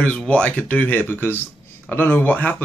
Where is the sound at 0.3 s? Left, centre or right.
Centre.